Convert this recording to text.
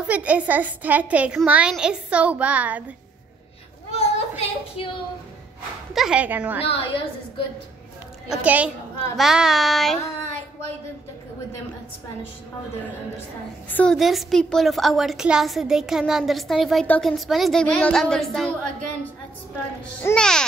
Outfit is aesthetic. Mine is so bad. Well, thank you. The heck and what? No, yours is good. Okay. Bye. Bye. Why don't talk with them at Spanish? How they will understand? So there's people of our class, they can understand. If I talk in Spanish, they will not Then you will understand. do again at Spanish. Nah.